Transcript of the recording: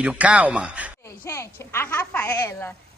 Calma. Gente, a Rafaela.